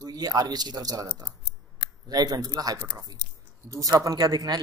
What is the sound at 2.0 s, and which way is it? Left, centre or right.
Speech, right.